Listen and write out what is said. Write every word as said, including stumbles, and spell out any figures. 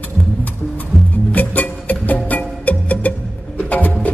(no speech)